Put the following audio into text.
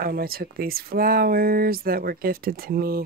I took these flowers that were gifted to me